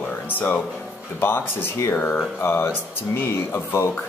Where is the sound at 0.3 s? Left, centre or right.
Left.